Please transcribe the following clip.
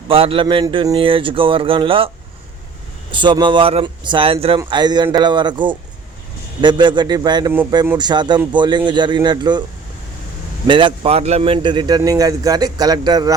Parliament నియోజకవర్గంలో సోమవారం సాయంత్రం 5 గంటల వరకు 71.33% పోలింగ్ జరిగినట్లు మెదక్ పార్లమెంటు రిటర్నింగ్ అధికారి కలెక్టర్.